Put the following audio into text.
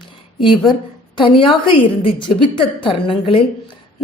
இவர் தனியாக இருந்து ஜெபித்த தருணங்களில்.